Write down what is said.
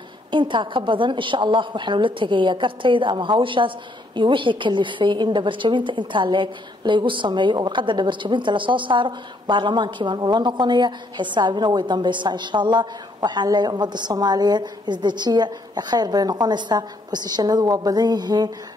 Intaa ka badan, insha Allah, waxaan ula tegayaa gartayda ama hawshaas iyo wixii kalifay in dhabarjabinta intaa leeg laygu sameeyo oo warqadda dhabarjabinta lasoo saaro. Baarlamaankii baan ula noqonaya, xisaabina way dambeysaa insha Allah. Waxaan leeyahay ummadda Soomaaliyeed, isdejiya, khayr bay noqonaysaa. Bosishanadu waa badan yihiin.